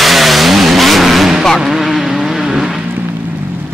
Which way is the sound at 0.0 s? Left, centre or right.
Centre.